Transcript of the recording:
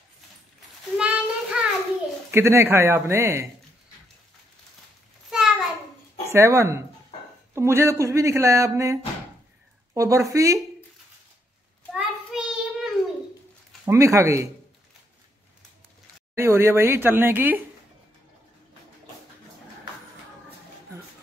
मैंने खा लिए। कितने खाए आपने? 7। 7। तो मुझे तो कुछ भी नहीं खिलाया आपने। और बर्फी? बर्फी मम्मी खा गई। हो रही है भाई चलने की।